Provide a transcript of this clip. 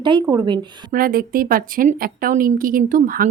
এটাই করবেন। আপনারা দেখতেই পাচ্ছেন একটাও নিমকি কিন্তু ভাঙ।